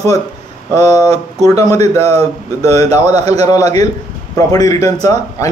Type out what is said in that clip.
कोर्टामध्ये दावा दाखल करावा लागेल प्रॉपर्टी रिटर्नचा. आणि